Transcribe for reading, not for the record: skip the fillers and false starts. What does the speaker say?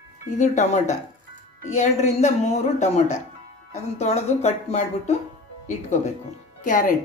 ಇದು tomato, 2ರಿಂದ 3 tomato, ಅದನ್ನು ತೊಳೆದು ಕಟ್ ಮಾಡಿಬಿಟ್ಟು ಇಟ್ಕೋಬೇಕು. ಕ್ಯಾರೆಟ್.